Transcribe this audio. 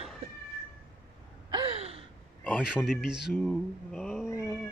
Oh, ils font des bisous. Oh.